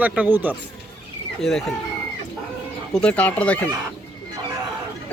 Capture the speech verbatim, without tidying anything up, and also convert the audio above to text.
একটা কবুতর, এই দেখেন কবুতরের কালারটা দেখেন।